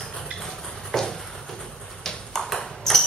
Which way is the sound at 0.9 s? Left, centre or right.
Centre.